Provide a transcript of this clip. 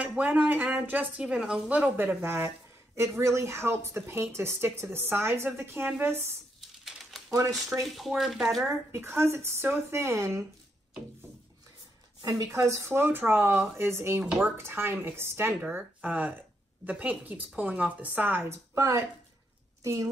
When I add just even a little bit of that, it really helps the paint to stick to the sides of the canvas on a straight pour better because it's so thin. And because Floetrol is a work time extender, the paint keeps pulling off the sides, but the